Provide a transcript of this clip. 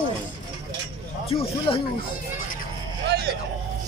تيوس ولا هيوس؟